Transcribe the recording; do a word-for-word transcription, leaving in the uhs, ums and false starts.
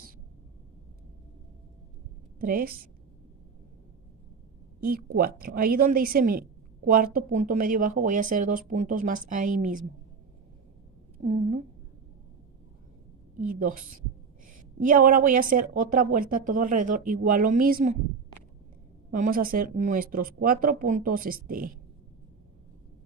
tres y cuatro. Ahí donde hice mi cuarto punto medio bajo voy a hacer dos puntos más ahí mismo. Uno y dos. Y ahora voy a hacer otra vuelta todo alrededor, igual lo mismo. Vamos a hacer nuestros cuatro puntos este.